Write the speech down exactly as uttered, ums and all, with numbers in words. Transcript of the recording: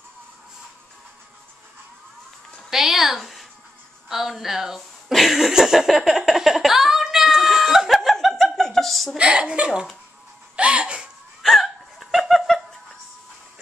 Bam! Oh no. Oh no! It's okay, it's okay. Just slip it back on the needle.